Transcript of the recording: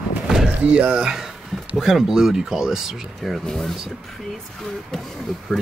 The what kind of blue do you call this? There's a hair in the lens. The prettiest blue. The pretty.